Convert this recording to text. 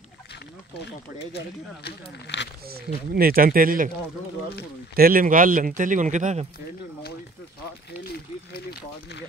नहीं चंद थैली लग थैली में गाल लेन थैली कौन कितना थैली मोई तो साथ थैली दी थैली बाद में।